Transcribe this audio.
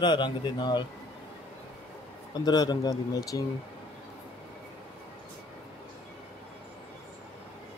رنگ دے نال، 15 رنگاں دی میچنگ۔